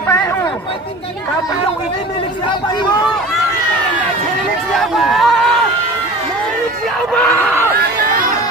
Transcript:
KPU. KPU ini milik siapa, Ibu? Milik siapa? Milik siapa?